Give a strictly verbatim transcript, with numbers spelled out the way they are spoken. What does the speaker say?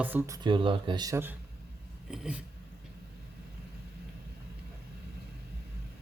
Basılı tutuyoruz arkadaşlar.